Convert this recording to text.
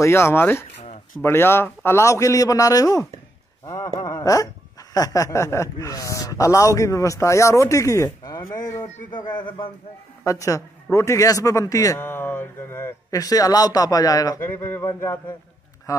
भैया हमारे बढ़िया अलाव के लिए बना रहे हो? हाँ। अलाव की व्यवस्था या रोटी की है? हाँ, नहीं रोटी तो गैस बंद है। अच्छा, रोटी गैस पे बनती है। हाँ, इससे अलाव तापा जाएगा। लकड़ी पे भी बन जाता है। हाँ।